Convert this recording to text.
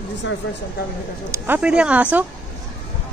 This is our first time coming here. Ah, pwede ang aso?